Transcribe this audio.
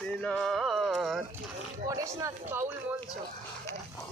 পরেশনাথ বাউল মঞ্চ।